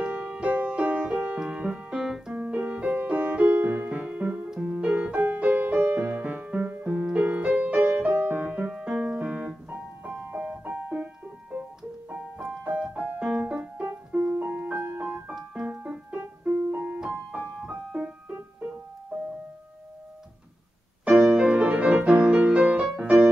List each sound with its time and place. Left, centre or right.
0.0 s music: right
1.4 s keyboard: centre
2.3 s music: right
4.6 s keyboard: centre
4.8 s music: right
8.7 s piano: centre
12.1 s music: centre
13.3 s piano: centre
15.6 s music: right
16.4 s keyboard: right
17.0 s music: centre
21.0 s music: centre
22.9 s music: centre